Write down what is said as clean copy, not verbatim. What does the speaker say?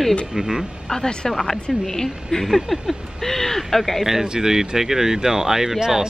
Mm-hmm. Oh, that's so odd to me. Okay. And it's either you take it or you don't. I even saw a